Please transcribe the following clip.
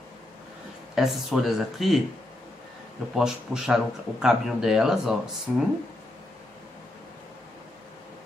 Essas folhas aqui, eu posso puxar o cabinho delas, ó, assim.